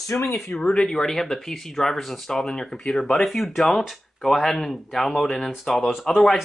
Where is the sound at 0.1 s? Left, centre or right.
Left.